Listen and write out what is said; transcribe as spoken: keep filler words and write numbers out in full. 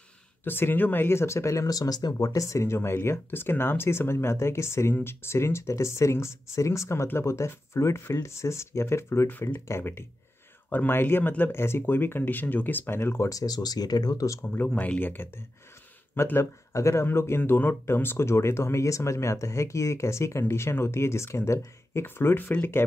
तो सिरिंजोमाइलिया सबसे पहले हम लोग समझते हैं what is syringomyelia. तो इसके नाम से ही समझ में आता है कि syringe syringe that is syrinx, syrinx का मतलब होता है fluid filled cyst या फिर fluid filled cavity, और माइलिया मतलब ऐसी कोई भी कंडीशन जो कि स्पाइनल कॉर्ड से एसोसिएटेड हो तो उसको हम लोग माइलिया कहते हैं। मतलब अगर हम लोग इन दोनों टर्म्स को जोड़ें तो हमें ये समझ में आता है कि ये एक ऐसी कंडीशन होती है जिसके अंदर एक fluid filled cavity.